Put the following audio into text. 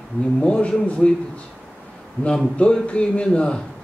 Не можем выпить, нам только имена.